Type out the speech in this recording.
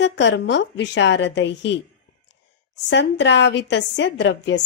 कर्म विशारदैः। संद्रावितस्य द्रव्यस्य।